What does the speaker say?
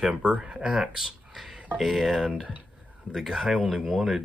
Temper axe. And the guy only wanted